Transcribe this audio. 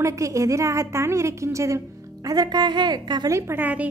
உனக்கு எதிராகத்தான் இருக்கின்றது. அதற்காக கவலைப்படாதே.